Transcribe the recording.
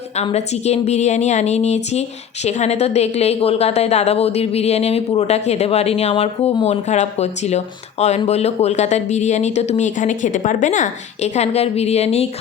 আমরা চিকেন বিরিয়ানি আনিয়ে নিয়েছি। সেখানে তো দেখলেই কলকাতায় দাদা বৌদির বিরিয়ানি আমি পুরোটা খেতে পারিনি, আমার খুব মন খারাপ করছিল। অয়ন বলল, কলকাতার বিরিয়ানি তো তুমি এখানে খেতে পারবে না, এখানকার বিরিয়ানি।